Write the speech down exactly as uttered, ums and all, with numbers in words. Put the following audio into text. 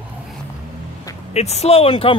It's slow and cumbersome.